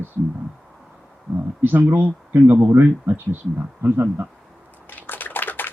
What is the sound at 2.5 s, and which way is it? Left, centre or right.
Speech, right.